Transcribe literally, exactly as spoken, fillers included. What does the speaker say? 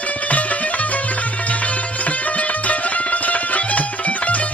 (no speech)